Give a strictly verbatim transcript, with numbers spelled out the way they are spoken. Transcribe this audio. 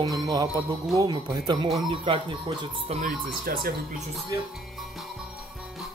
Немного под углом, и поэтому он никак не хочет становиться. Сейчас я выключу свет.